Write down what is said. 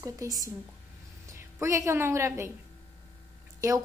55. Por que que eu não gravei? Eu